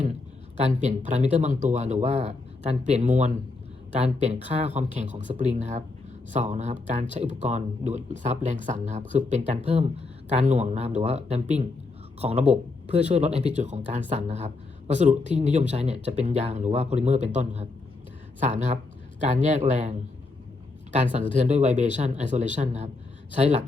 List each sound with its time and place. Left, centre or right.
0.6 s speech: right
21.3 s speech: right